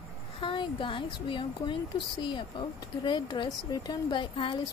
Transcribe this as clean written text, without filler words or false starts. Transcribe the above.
Hi guys, we are going to see about Red Dress written by Alice.